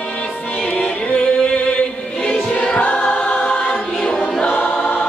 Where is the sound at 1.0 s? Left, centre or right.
Left.